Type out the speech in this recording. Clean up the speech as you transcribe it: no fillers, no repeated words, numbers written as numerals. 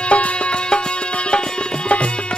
(no speech)